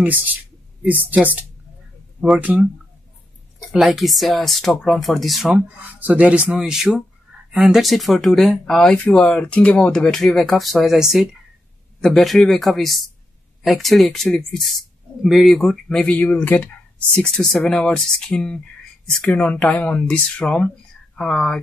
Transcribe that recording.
Is just working like it's a stock ROM for this ROM, so there is no issue. And that's it for today. If you are thinking about the battery backup, so as I said, the battery backup is actually it's very good. Maybe you will get 6 to 7 hours screen on time on this ROM.